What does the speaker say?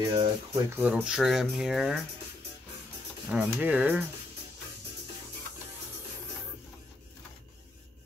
A quick little trim here, around here.